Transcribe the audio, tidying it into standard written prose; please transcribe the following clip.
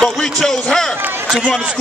But we chose her to run the school.